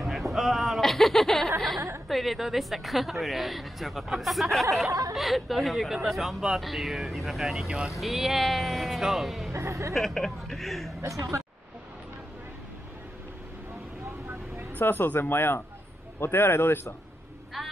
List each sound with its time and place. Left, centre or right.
0.0 s a sound: centre
2.0 s speech: centre
4.8 s speech: right
5.1 s speech: centre
9.5 s speech: right
9.9 s speech: centre
11.0 s speech: right
14.8 s speech: left
17.6 s vehicle: centre